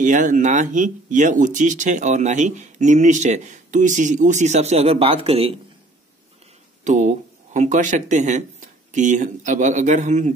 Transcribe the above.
ना ही यह उच्चिष्ठ है और ना ही निम्निष्ठ है। तो उस हिसाब से अगर बात करें तो हम कह सकते हैं कि अब अगर हम